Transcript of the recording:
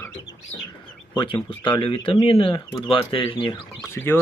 Потім поставлю вітаміни, у 2 тижні.